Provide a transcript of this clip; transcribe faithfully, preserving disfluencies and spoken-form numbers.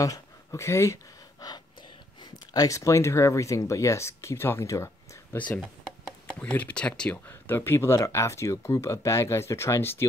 Okay? I explained to her everything, but yes, keep talking to her. Listen, we're here to protect you. There are people that are after you, a group of bad guys. They're trying to steal.